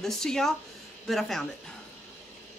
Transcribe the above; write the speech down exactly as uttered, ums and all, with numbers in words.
This to y'all, but I found it.